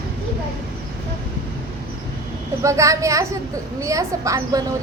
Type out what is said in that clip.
तर बघा, मी असं पान बनवलं.